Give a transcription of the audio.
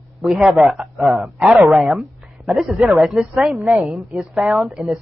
We have Adoram. Now this is interesting. This same name is found in the